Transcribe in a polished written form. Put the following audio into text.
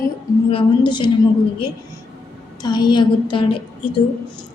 101 ಜನ ಮಗುವಿಗೆ ತಾಯಿಯಾಗುತ್ತಾಳೆ. ಇದು.